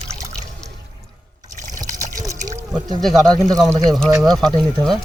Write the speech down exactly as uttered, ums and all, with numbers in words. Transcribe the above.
প্রত্যেকটি গার্ডার কিন্তু আমাদেরকে এভাবে এভাবে ফাটিয়ে নিতে হবে।